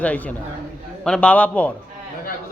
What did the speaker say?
চাইছে না, মানে বাবা পর।